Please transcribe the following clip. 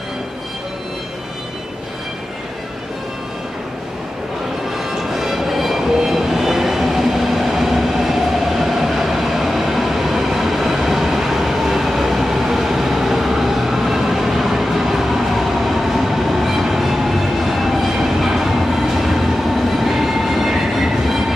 (no speech)